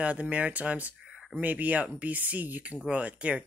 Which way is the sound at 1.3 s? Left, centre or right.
Right.